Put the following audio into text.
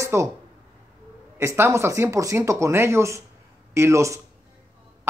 Estamos al 100% con ellos y los.